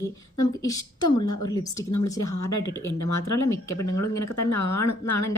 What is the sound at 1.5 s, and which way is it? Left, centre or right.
Speech, centre.